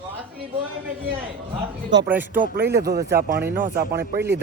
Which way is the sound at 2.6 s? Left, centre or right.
Centre.